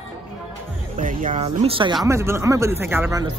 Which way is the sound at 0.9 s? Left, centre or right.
Right.